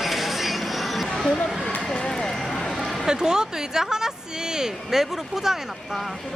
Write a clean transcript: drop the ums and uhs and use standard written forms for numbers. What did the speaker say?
도넛도 이렇게. 도넛도 이제 하나씩 랩으로 포장해놨다.